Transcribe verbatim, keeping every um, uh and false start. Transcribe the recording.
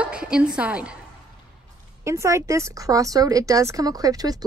Look inside. Inside this Crossroad, it does come equipped with